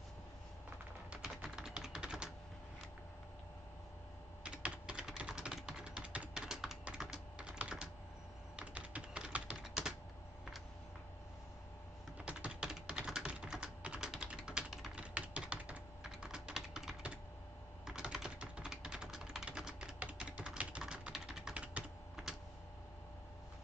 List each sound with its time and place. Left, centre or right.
1.1 s typing: centre
4.4 s typing: centre
12.2 s typing: centre